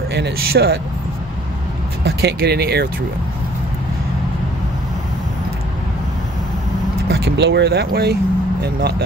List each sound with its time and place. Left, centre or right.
0.1 s speech: right
2.0 s speech: right
7.1 s speech: right